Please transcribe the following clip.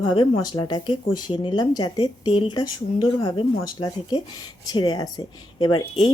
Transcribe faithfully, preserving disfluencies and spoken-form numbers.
ভাবে মশলাটাকে কষিয়ে নিলাম যাতে তেলটা সুন্দরভাবে মশলা থেকে ছেড়ে আসে। এবার এই।